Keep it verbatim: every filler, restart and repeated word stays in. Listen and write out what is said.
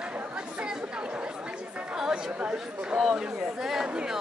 Chodź ze mną, wezmę cię za Chodź, Basiu. O nie. Ze mną.